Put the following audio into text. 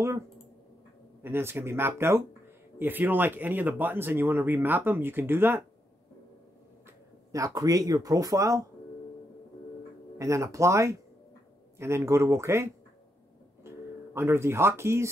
And then it's going to be mapped out. If you don't like any of the buttons and you want to remap them, you can do that. Now create your profile and then apply and then go to OK. Under the hotkeys,